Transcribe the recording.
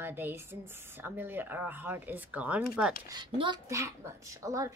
Nowadays, since Amelia Earhart is gone, but not that much. A lot of